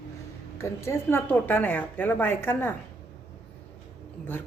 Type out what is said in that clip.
कंचेच ना तोटा नाही आपल्याला बायकांना.